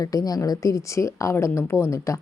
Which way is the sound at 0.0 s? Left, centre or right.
Left.